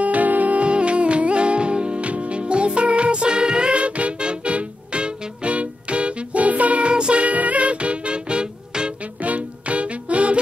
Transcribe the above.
He's so shy. He's so shy. And